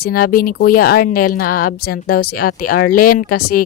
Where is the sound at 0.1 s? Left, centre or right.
Left.